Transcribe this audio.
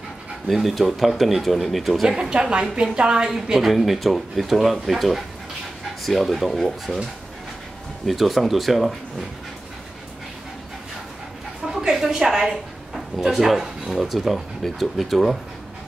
你走，他跟你走，你走先。你看走哪一边？走哪一边？不，你走，你走了，你走。See how the dog walks, huh? 你走上走下了。嗯。他不可以蹲下来的。我知道，我知道，你走，你走了。